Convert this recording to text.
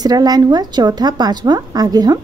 तीसरा लाइन हुआ, चौथा, पांचवा, आगे हम।